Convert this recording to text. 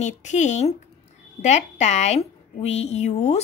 Anything, that time we use.